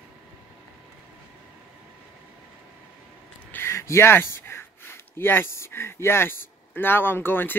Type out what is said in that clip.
Yes. Yes. Yes. Now I'm going to.